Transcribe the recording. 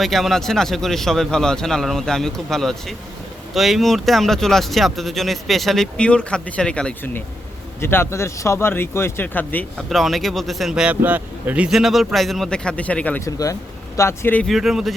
সবাই কেমন আছেন? আশা করি সবাই ভালো আছেন। আল্লাহর মধ্যে আমিও খুব ভালো আছি। তো এই মুহূর্তে আমরা চলে আসছি আপনাদের জন্য স্পেশালি পিওর খাদ্য শাড়ি কালেকশন নিয়ে, যেটা আপনাদের সবার রিকোয়েস্টের খাদ্য। আপনারা অনেকেই বলতেছেন ভাই আপনারা রিজনেবল প্রাইসের মধ্যে খাদ্য শাড়ি কালেকশন করেন। তো আজকের এই ভিডিওটার মধ্যে।